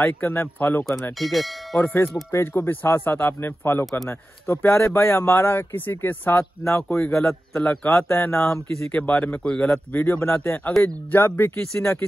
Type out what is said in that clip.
Like करना है, follow करना है, ठीक है। और फेसबुक पेज को भी साथ साथ आपने फॉलो करना है। तो प्यारे भाई, हमारा किसी के साथ ना कोई गलत तल्लुकात है, ना हम किसी के बारे में कोई गलत वीडियो बनाते हैं। अगर जब भी किसी ना किसी।